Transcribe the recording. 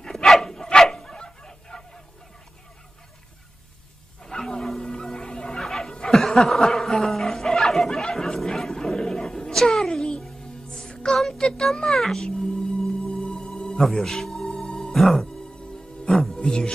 Charlie, skąd ty to masz? No wiesz, widzisz.